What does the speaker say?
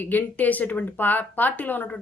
గెంటేసేటువంటి పార్టీలో ఉన్నటువంటి.